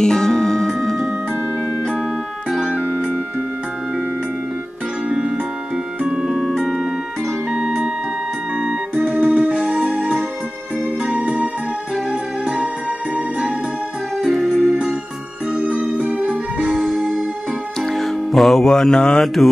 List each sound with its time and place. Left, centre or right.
0.0 s music: centre
2.8 s music: centre
5.1 s music: centre
7.5 s music: centre
8.5 s organ: centre
9.8 s music: right
14.1 s keyboard: centre
14.6 s music: centre
15.5 s music: right
16.7 s music: centre
19.2 s music: centre